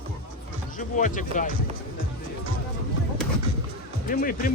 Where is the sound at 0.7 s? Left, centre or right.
Left.